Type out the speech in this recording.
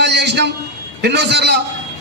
చేసినాం, ఎన్నోసార్లు.